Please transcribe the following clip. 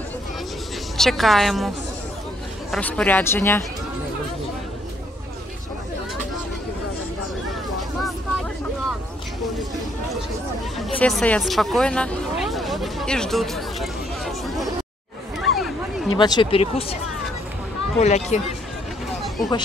Чекаємо розпорядження. Все стоят спокойно и ждут. Небольшой перекус. Поляки.